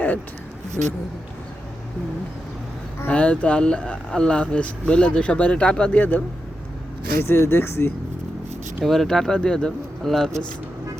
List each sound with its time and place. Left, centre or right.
3.1 s speech: centre
7.2 s speech: left
8.8 s speech: centre